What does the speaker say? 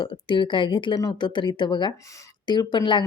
तीळ काय घेतलं नव्हतं. तर इथं बघा तीळ पण लागणार.